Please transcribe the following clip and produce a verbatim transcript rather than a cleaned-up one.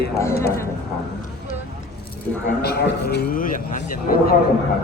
ท้ายในการแข่งขัน อีกครั้งนะครับ เอออย่างนั้นอย่างนั้น ผู้เข้าแข่งขัน